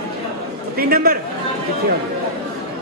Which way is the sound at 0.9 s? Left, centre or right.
Right.